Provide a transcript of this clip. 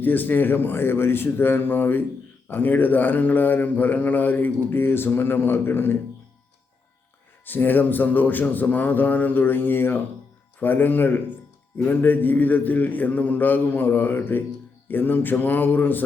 നിത്യസ്നേഹമായ പരിശുദ്ധാത്മാവേ, അങ്ങയുടെ ദാനങ്ങളാലും ഫലങ്ങളാലും ഈ കുട്ടിയെ സമ്പന്നമാക്കണമേ. സ്നേഹം, സന്തോഷം, സമാധാനം തുടങ്ങിയ ഫലങ്ങൾ ഇവന്റെ ജീവിതത്തിൽ എന്നും ഉണ്ടാകുമാറാകട്ടെ. എന്നും ക്ഷമാപൂർവ്വം.